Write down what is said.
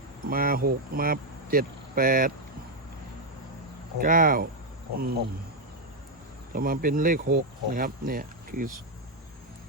มา6มา7 8 9 6 6 ต่อมาเป็นเลข6นะครับ เนี่ยคือ